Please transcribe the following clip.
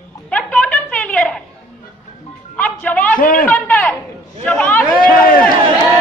But total failure है। अब जवाब ही नहीं बनता है, जवाब ही नहीं बनता है।